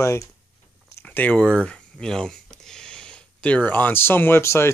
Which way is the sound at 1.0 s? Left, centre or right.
Left.